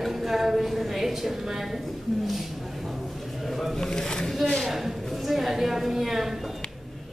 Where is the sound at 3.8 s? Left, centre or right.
Centre.